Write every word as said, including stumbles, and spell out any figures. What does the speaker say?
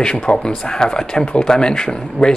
Problems have a temporal dimension.